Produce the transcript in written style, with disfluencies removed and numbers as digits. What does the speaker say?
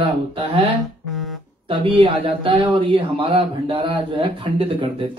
होता है तभी ये आ जाता है और ये हमारा भंडारा जो है खंडित कर देता।